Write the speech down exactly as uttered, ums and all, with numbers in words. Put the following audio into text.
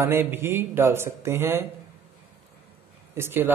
दाने भी डाल सकते हैं। इसके अलावा।